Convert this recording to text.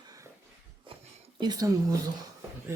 І санвузол.